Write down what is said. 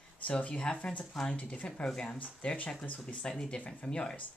So if you have friends applying to different programs, their checklist will be slightly different from yours.